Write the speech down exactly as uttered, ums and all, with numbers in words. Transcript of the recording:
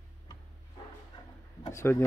Сьогодні.